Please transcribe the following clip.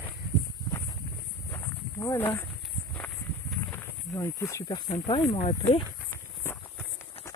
Voilà. Ils ont été super sympas, ils m'ont appelé.